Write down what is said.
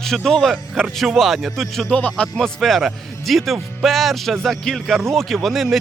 Чудове харчування, тут чудова атмосфера. Діти вперше за кілька років вони не